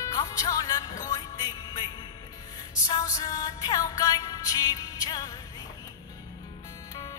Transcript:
Khóc cho lần cuối tình mình, sao giờ theo cánh chim trời.